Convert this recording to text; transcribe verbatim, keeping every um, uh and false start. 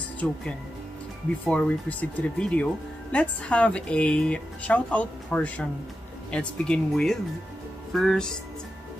Token. Before we proceed to the video, let's have a shout out portion. Let's begin with first.